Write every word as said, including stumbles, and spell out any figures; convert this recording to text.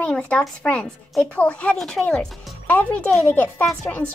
With Doc's friends. They pull heavy trailers. Every day they get faster and